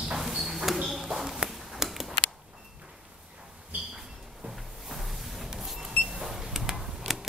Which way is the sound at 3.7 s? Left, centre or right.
Right.